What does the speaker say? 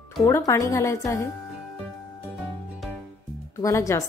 थोडं पाणी घालायचं आहे. तुम्हाला जास्त